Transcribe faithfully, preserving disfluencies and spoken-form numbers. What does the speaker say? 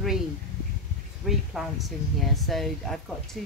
Three, three plants in here. So I've got two.